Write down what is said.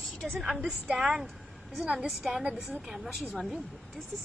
She doesn't understand. Doesn't understand that this is a camera. She's wondering, what is this?